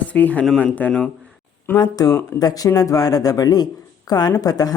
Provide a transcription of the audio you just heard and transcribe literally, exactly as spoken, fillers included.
ಶ್ರೀ ಹನುಮಂತನು ಮತ್ತು ದಕ್ಷಿಣ ದ್ವಾರದ ಬಳಿ ಕಾನಪಥ.